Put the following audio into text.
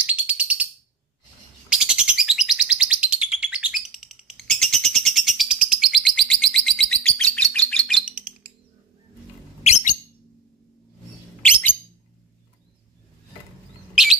(no speech)